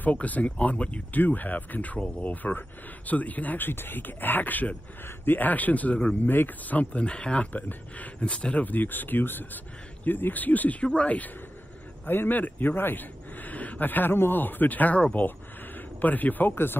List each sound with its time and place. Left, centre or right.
0.0 s speech: left